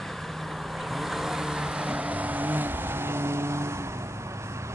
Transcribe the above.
(no speech)